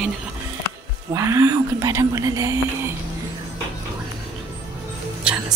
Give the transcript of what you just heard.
นะคะ ว้าว ขึ้นไปด้านบนได้แล้ว ชั้น